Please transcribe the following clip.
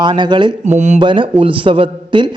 ആനകളിൽ മുമ്പന് ഉത്സവത്തിൽ.